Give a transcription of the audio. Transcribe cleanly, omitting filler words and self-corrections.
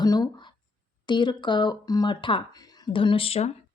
धनु तीरकमठा धनुष्य.